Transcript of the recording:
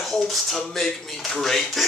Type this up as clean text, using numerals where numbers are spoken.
Hopes to make me great.